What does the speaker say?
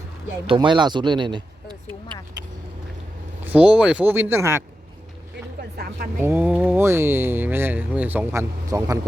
ใหญ่มาก ตัวไม่ล่าสุดเลยเนี่ยนี่ เออสูงมาก โฟไว้โฟวินต่างหาก ไปดูก่อน3,000ไหม โอ้ย ไม่ใช่ไม่2,000 2,000